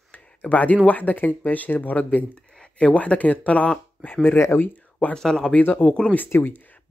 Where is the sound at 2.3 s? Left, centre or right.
Centre.